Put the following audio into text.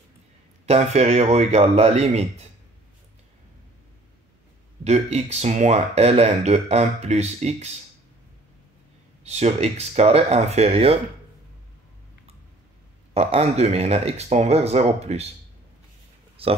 Inférieur ou égal la limite de x moins ln de 1 plus x sur x carré inférieur à 1 demi. هنا x tend vers 0 plus.